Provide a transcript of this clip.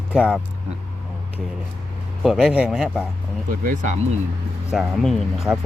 ครับ ฮะ โอเคเลย เปิดไว้แพงไหมฮะป่าตรงนี้ เปิดไว้30,000 30,000นะครับ